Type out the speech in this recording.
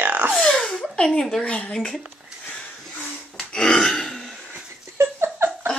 I need the rag.